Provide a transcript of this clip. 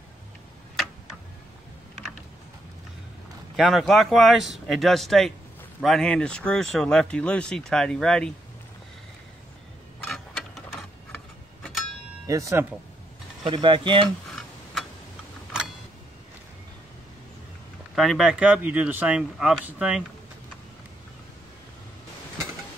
Counterclockwise, it does state right-handed screw, so lefty-loosey, tighty-righty. It's simple. Put it back in. Tighten it back up, you do the same opposite thing.